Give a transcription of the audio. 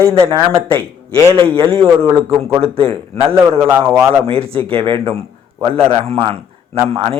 இந்த நியமத்தை ஏழை எளியோர்களுக்கும் கொடுத்து நல்லவர்களாக வாழ முயற்சிக்க வேண்டும். வல்ல ரஹ்மான் நம் அனை.